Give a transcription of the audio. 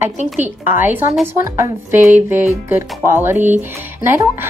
I think the eyes on this one are very, very good quality, and I don't